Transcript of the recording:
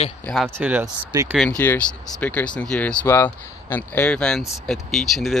You have two little speakers in here as well, and air vents at each individual.